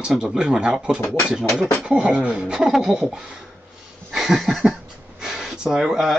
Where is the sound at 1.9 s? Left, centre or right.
Centre.